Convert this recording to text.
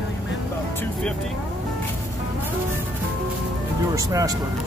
About 250. And do our smash burgers.